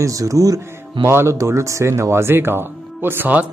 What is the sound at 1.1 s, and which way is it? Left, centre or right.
Speech, right.